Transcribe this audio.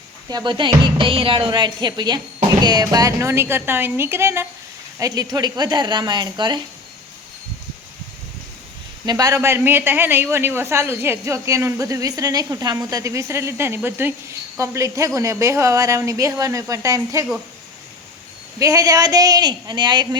ત્યાં બધા કંઈક અહીં રાડો રાડ થઈ પડ્યા કે બહાર ન નીકળતા હોય ને નીકળે ને એટલી થોડીક વધારે રામાયણ કરે. ને બારોબાર મેં તો હે ને ઈવો ને ઈવો ચાલુ છે. જો કેનું ને બધું વિસરે નાખ્યું, ઠામું તાથી વિસરે લીધા ને બધું કમ્પ્લીટ થઈ ગયું ને બેહવા વાળાની બેહવાનો પણ ટાઈમ થઈ ગયો. બેહે જવા દે એણી. અને આ એક.